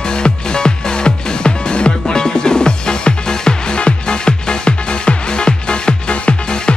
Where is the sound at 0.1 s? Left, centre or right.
Left.